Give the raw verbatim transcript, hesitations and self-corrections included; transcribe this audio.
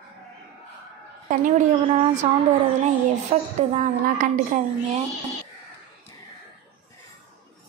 தண்ணி குடிக்க போனாலும் சவுண்டு வர்றதெல்லாம் எஃபெக்ட்டு தான், அதெல்லாம் கண்டுக்காதீங்க.